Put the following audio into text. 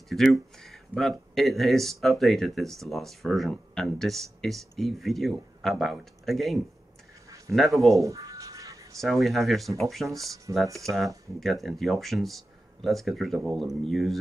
To do, but it is updated. It's the last version, and this is a video about a game, Neverball. So we have here some options. Let's get into the options. Let's get rid of all the music.